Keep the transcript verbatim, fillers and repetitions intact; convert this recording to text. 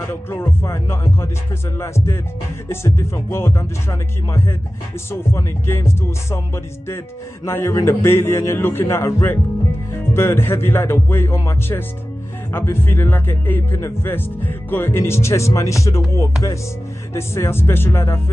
I don't glorify nothing, cause this prison life's dead. It's a different world, I'm just trying to keep my head. It's all fun and games till somebody's dead. Now you're in the Bailey and you're looking at a wreck. Bird heavy like the weight on my chest. I've been feeling like an ape in a vest. Got it in his chest, man, he should've wore a vest. They say I'm special like that.